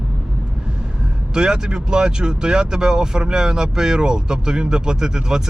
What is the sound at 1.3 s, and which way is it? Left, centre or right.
Speech, right.